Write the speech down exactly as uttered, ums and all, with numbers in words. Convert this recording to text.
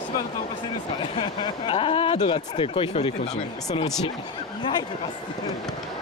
柴田投下してるんですかね。あーとかっつって声聞こえてくるかもしれない、そのうち。いないとかっつって。